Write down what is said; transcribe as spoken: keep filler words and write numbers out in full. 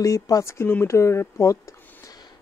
পাঁচ কিলোমিটারের পথ।